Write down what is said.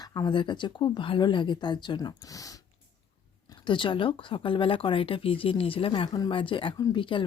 আমাদের কাছে খুব ভালো লাগে তার জন্য। তো চলো, সকালবেলা কড়াইটা ভিজিয়ে নিয়েছিলাম, এখন বাজে, এখন বিকাল।